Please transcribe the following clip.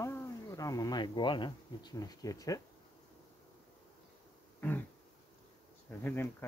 E o ramă mai goală, nu cine știe ce. Să vedem.